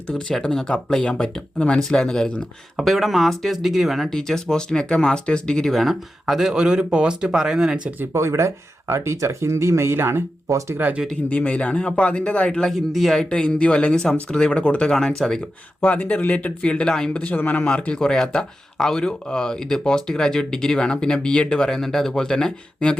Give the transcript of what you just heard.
തീർച്ചയായിട്ടും നിങ്ങൾക്ക് അപ്ലൈ ചെയ്യാൻ പറ്റും. അത് മനസ്സിലായെന്ന് കരുതുന്നു. അപ്പോൾ ഇവിടെ മാസ്റ്റേഴ്സ് ഡിഗ്രി വേണം. ടീച്ചേഴ്സ് പോസ്റ്റിനൊക്കെ മാസ്റ്റേഴ്സ് ഡിഗ്രി വേണം. അത് ഓരോരോ പോസ്റ്റ് പറയുന്നതിനനുസരിച്ച്. ഇപ്പോൾ ഇവിടെ teacher Hindi മെയിലാണ്, post graduate Hindi മെയിലാണ്. അപ്പോൾ അതിന്റേതായിട്ടുള്ള ഹിന്ദി ആയിട്ട് ഹിന്ദിയോ അല്ലെങ്കിൽ സംസ്കൃതം ഇവിടെ കൊടുത്ത് കാണാൻ സാധിക്കും. അപ്പോൾ അതിന്റെ റിലേറ്റഡ് ഫീൽഡിൽ 50% മാർക്കിൽ കുറയാത്ത ആ ഒരു ഇത് post graduate degree വേണം. പിന്നെ ബിഎഡ് പറയുന്നുണ്ട്. അതുപോലെ തന്നെ നിങ്ങൾക്ക്.